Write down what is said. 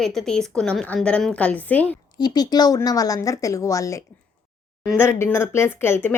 అయితే తీసుకున్నాం అందరం కలిసి. ఈ పిక్లో ఉన్న వాళ్ళందరూ తెలుగు వాళ్ళే. అందరు డిన్నర్ ప్లేస్కి వెళ్తే.